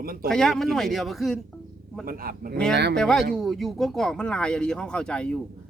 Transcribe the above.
มันตก ขยะมันหน่อยเดียวก็คือ มันอับมัน แม่นแต่ว่าอยู่กกอกมันหลายอะดีเขาเข้าใจอยู่